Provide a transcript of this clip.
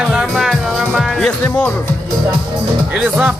Нормально, нормально. Если можешь. Или завтра.